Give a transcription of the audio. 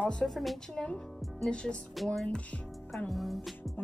Also from H&M, and it's just orange, kind of orange.